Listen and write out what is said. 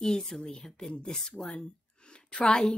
easily have been this one, trying.